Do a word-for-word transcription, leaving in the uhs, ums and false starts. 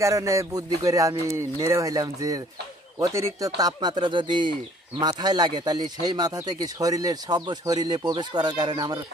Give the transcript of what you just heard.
কারণে বুদ্ধি করে আমি নেড়ে হইলাম যে অতিরিক্ত তাপমাত্রা যদি মাথায় লাগে তাহলে সেই মাথা থেকে শরীরের সব শরীরে প্রবেশ করার কারণে আমার।